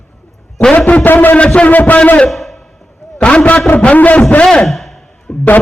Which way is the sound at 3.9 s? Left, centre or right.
Left.